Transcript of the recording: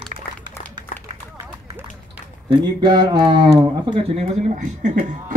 Then you got, I forgot your name, what's your name?